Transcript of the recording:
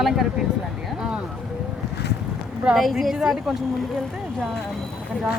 Kalamkari prints లాంటివా? ఇప్పుడు ఆ bridge దాటి కొంచెం ముందుకు వెళ్తే.